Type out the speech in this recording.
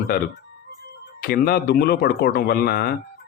ఉంటారు. కింద దుమ్ములో పడుకోవడం వలన.